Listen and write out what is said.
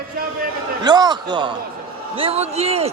Льоха! Не водій!